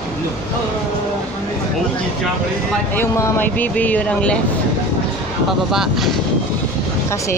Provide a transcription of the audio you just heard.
Yung mga may bibi, yun ang left. Pababa. Kasi